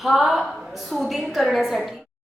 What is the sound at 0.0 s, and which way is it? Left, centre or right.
A woman's voice, centre.